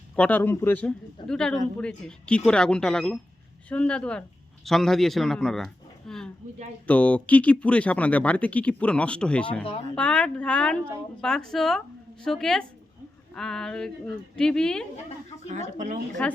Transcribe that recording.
কটা রুম পুড়েছে? দুটা রুম পুড়েছে। কি করে আগুনটা লাগলো? সন্ধ্যা দুয়ার। সন্ধ্যা দিয়েছিলেন আপনারা? হুম। তো কি কি পুড়েছে আপনাদের বাড়িতে? কি কি পুরো নষ্ট হয়েছে? পাট, ধান, বাক্স, শোকেস আর টিভি।